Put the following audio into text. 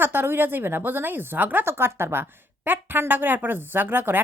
তো আর উইরা যাইবে না, বোঝো নাই? ঝগড়া তো কাটতারবা, পেট ঠান্ডা করে এরপরে ঝগড়া করে।